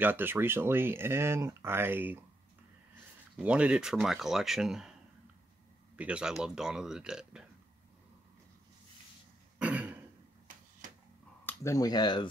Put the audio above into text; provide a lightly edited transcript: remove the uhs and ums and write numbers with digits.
Got this recently, and I wanted it for my collection because I love Dawn of the Dead. Then we have